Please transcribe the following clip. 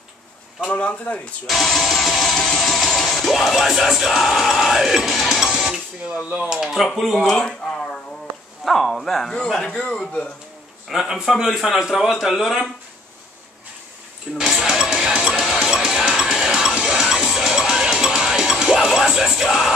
No, no, anche dall'inizio. Troppo lungo? No, va bene. Good, good. Fammelo rifare un'altra volta allora. Che non.